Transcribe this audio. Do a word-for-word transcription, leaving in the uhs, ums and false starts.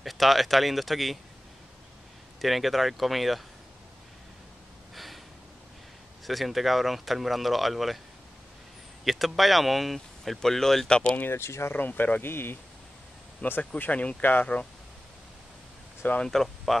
Está, está lindo esto aquí. Tienen que traer comida. Se siente cabrón estar mirando los árboles. Y esto es Bayamón, el pueblo del tapón y del chicharrón, pero aquí no se escucha ni un carro. Solamente los pájaros.